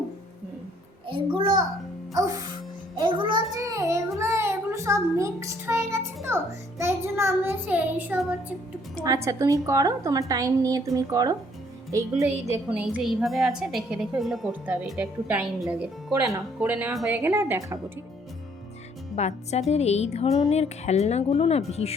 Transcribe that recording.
এগুলো, উফ, এগুলো হচ্ছে এগুলো এগুলো সব মিক্সড হয়ে গেছে তো, তাই জন্য আমি হচ্ছে এইসব হচ্ছে একটু আচ্ছা, তুমি করো, তোমার টাইম নিয়ে তুমি করো। এইগুলো এই দেখুন, এই যে এইভাবে আছে, দেখে দেখে এগুলো করতে হবে, এটা একটু টাইম লাগে। করে নাও, করে নেওয়া হয়ে গেলে আর দেখাবো, ঠিক। বাচ্চাদের এই ধরনের খেলনাগুলো না ভীষণ।